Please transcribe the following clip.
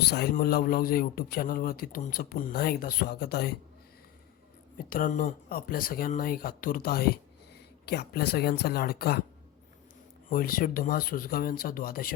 Sahil Mulla vlogs या YouTube चॅनलवरती तुमचं पुन्हा एकदा स्वागत आहे. मित्रांनो, आपल्या सगळ्यांना एक आतुरता आहे की आपल्या सगळ्यांचा लाडका मोहिलशेठ धुमाळ सुसगाव यांचा द्वादश.